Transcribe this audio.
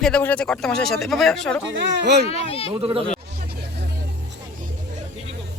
খেতে বসেছে কর্তামশাইয়ের সাথে। বাবা সরো।